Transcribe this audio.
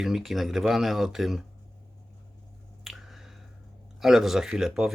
Filmiki nagrywane o tym, ale to za chwilę powiem.